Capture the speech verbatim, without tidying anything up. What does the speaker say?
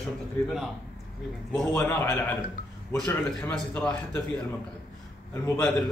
أشهر تقريبا. نعم تقريبا. وهو نار على علم، وشعلة حماس تراها حتى في المقعد. المبادر.